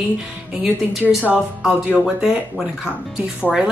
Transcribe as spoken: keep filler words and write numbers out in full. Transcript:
And you think to yourself, I'll deal with it when it comes. Before I